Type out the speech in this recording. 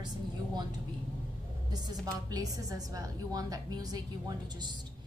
Person you want to be. This is about places as well. You want that music, you want to just